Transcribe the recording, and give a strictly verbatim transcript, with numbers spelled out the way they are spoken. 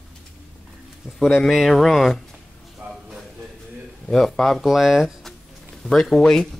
That's for that man run. Yep, fiberglass. Breakaway.